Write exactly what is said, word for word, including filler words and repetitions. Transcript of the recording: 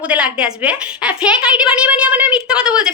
লাগতে আসবে। হ্যাঁ, ফেক আইডি বানিয়ে বানিয়ে মানে মিথ্যা কথা বলছে।